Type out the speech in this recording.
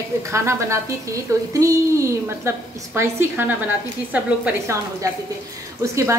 खाना बनाती थी तो इतनी मतलब स्पाइसी खाना बनाती थी, सब लोग परेशान हो जाते थे। उसके बाद।